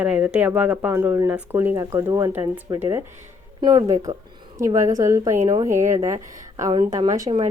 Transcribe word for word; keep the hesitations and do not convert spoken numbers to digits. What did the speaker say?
ಇರುತ್ತೆ. ಯಾವಾಗಪ್ಪ ಅವಳನ್ನ ಸ್ಕೂಲಿಗೆ ಹಾಕೋದು ಅಂತ ಅನಿಸ್ಬಿಟ್ಟಿದೆ. ನೋಡಬೇಕು. ಇವಾಗ ಸ್ವಲ್ಪ ಏನೋ ಹೇಳಿದೆ, ಅವ್ನು ತಮಾಷೆ ಮಾಡಿ.